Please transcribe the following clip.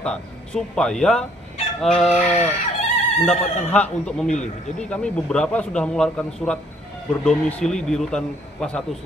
Supaya mendapatkan hak untuk memilih. Jadi kami beberapa sudah mengeluarkan surat berdomisili di rutan kelas 1